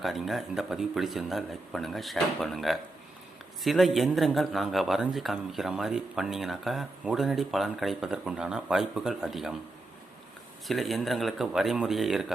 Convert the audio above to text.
மறக்காதீங்க. இந்த பதிவு பிடிச்சிருந்தால் லைக் பண்ணுங்கள், ஷேர் பண்ணுங்கள். சில எந்திரங்கள் நாங்கள் வரைஞ்சி காமிக்கிற மாதிரி பண்ணிங்கனாக்கா உடனடி பலன் கிடைப்பதற்குண்டான வாய்ப்புகள் அதிகம். சில எந்திரங்களுக்கு வரைமுறையே இருக்காது.